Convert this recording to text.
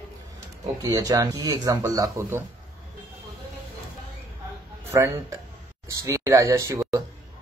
Okay, याचे आणखी example दाखवतो. फ्रंट श्री राजा शिव.